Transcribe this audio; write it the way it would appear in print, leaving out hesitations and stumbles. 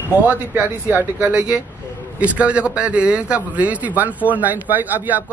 बहुत ही प्यारी सी आर्टिकल है ये। इसका भी देखो पहले रेंज थी 1495, अब ये आपको।